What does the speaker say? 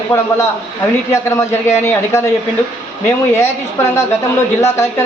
వల్ల అవినీతి అక్రమాలు జరిగాయని అధికారులు చెప్పిండు. మేము ఏఐటీసీ పరంగా గతంలో జిల్లా కలెక్టర్.